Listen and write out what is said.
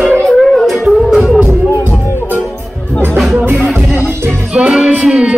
As long as you.